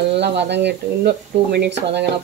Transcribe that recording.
நல்லா வதங்கிட்டு இன்னும் 2 மினிட்ஸ் வதங்கினா.